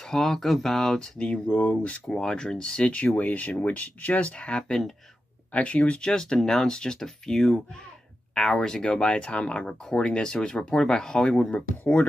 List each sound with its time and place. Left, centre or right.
0.0 s speech: centre
1.5 s speech: left
2.0 s speech: centre
3.2 s speech: left; by 11.4 s centre
11.5 s speech: left